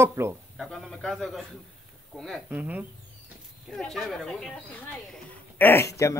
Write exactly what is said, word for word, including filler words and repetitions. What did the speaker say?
Soplo. Ya cuando me canso con él. Uh-huh. Qué chévere uno. Eh, ya me